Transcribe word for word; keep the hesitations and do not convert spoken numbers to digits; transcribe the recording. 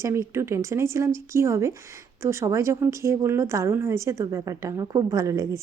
আমি একটু টেনশনেই ছিলাম যে কী হবে, তো সবাই যখন খেয়ে বললো দারুণ হয়েছে, তো ব্যাপারটা আমার খুব ভালো লেগেছে।